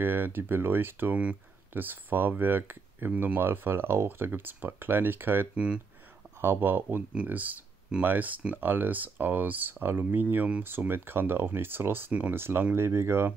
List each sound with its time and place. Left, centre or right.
0.0 s speech: right